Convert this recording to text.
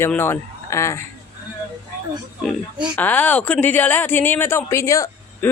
ยอมนอน อ้าวขึ้นทีเดียวแล้ว ทีนี้ไม่ต้องปีนเยอะ